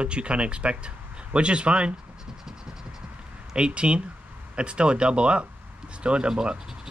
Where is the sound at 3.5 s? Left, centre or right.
Right.